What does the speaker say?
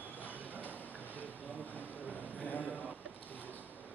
(no speech)